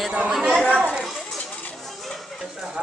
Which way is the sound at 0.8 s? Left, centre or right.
Centre.